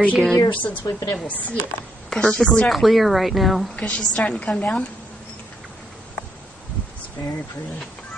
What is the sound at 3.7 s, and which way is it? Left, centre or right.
A woman's voice, centre.